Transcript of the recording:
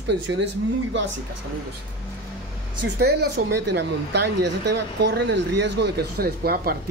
Suspensiones muy básicas, amigos. Si ustedes las someten a montaña y ese tema, corren el riesgo de que eso se les pueda partir.